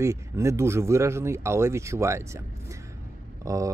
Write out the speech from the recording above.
Не дуже виражений, але відчувається.